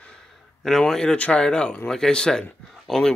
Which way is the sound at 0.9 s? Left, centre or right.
Centre.